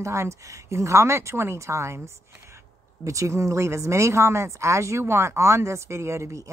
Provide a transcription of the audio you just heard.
Times. You can comment 20 times, but you can leave as many comments as you want on this video to be